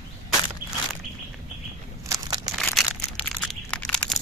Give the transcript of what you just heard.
(no speech)